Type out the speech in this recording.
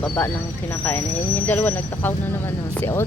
Baba ng kinakain. Ayun yung dalawa, nagtakaw na naman. Oh. Si